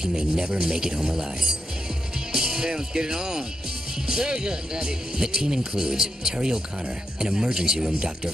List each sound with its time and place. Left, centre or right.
0.0 s speech: right